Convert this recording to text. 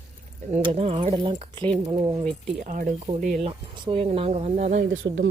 இங்கே தான் ஆடெல்லாம் க்ளீன் பண்ணுவோம், வெட்டி ஆடு கோழி எல்லாம். ஸோ நாங்கள் வந்தால் தான் இது சுத்தம்.